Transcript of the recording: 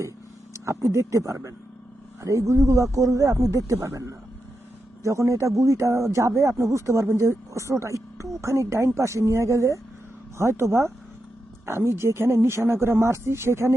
আপনি দেখতে পারবেন। আর এই গুলিগুলো করলে আপনি দেখতে পারবেন না। যখন এটা গুলিটা যাবে আপনি বুঝতে পারবেন যে অস্ত্রটা একটুখানি ডাইন পাশে নিয়ে গেলে হয়তোবা আমি যেখানে নিশানা করে মারছি সেখানে।